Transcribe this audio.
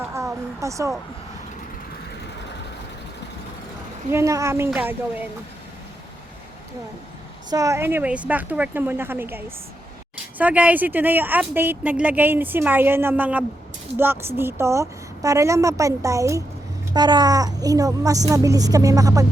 Paso. Yun ang aming gagawin. Yun. So, anyways, back to work na muna kami, guys. So, guys, ito na yung update. Naglagay ni si Mario ng mga blocks dito para lang mapantay. Para mas mabilis kami makapag